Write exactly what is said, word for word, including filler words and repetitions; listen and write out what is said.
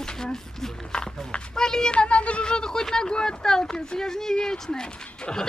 Полина, надо же уже хоть ногой отталкиваться, я же не вечная.